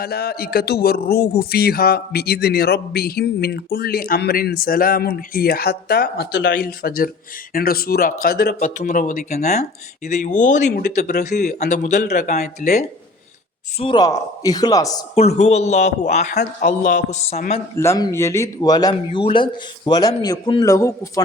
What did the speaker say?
மலாயிகத்து வர்ரூஹு ஃபீஹா பிஇத்னி ரப்பிஹிம் மின் குல்லி அம்ரின் சலாமுன் ஹிய ஹத்தா மத்லஇல் ஃபஜ்ர் என்ற சூரா கத்ரை 10 முறை ஓதிக்கங்க. இதை ஓதி முடித்த பிறகு அந்த முதல் ரகாயத்திலே சூரா இஹ்லாஸ், குல் ஹுவல்லாஹு அஹத் அல்லாஹு சமத் லம் யலித் வலம் யூலத் வலம் யகுன் லஹு குஃபன்.